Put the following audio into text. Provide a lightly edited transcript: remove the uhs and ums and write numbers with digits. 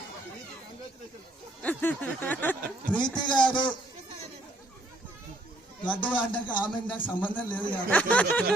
ప్రీతి గారు లడ్డు వాడినాక ఆమెకు నాకు సంబంధం లేదు కాబట్టి.